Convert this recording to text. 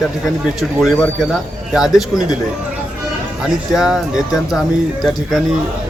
त्या ठिकाणी बेछूट गोळीबार केला, ते आदेश कोणी दिले आणि त्या नेत्यांचा आम्ही त्या ठिकाणी.